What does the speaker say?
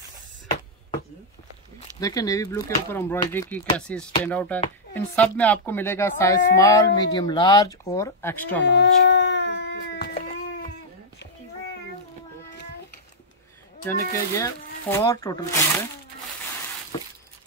देखिए navy blue के ऊपर एम्ब्रॉयडरी की कैसी स्टैंड आउट है। इन सब में आपको मिलेगा size small, medium, large और एक्स्ट्रा लार्ज, यानी कि ये 4 टोटल कलर है।